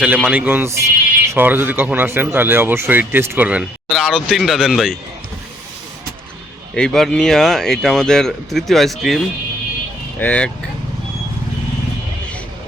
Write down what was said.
তাহলে মানিকগঞ্জ শহরে যদি কখন আসেন তাহলে অবশ্যই টেস্ট করবেন। আরও তিনটা দেন ভাই। এইবার নিয়ে এটা আমাদের তৃতীয় আইসক্রিম। এক।